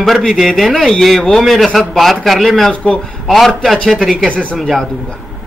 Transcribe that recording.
Number भी दे देना, ये वो मेरे साथ बात कर ले, मैं उसको और अच्छे तरीके से समझा दूंगा।